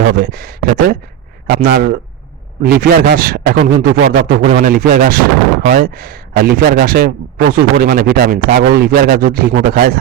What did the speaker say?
হবে। যাতে আপনার লিফিয়ার ঘাস এখন কিন্তু পর্যাপ্ত পরিমাণে লিফিয়ার ঘাস হয়, আর লিফিয়ার ঘাসে প্রচুর পরিমাণে ভিটামিন। ছাগল লিফিয়ার ঘাস যদি ঠিকমতো খায়,